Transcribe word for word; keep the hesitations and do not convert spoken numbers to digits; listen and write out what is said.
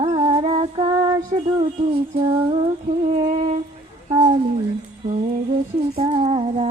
আর আকাশ দুটি চোখে আমি হয়ে গেছি তারা।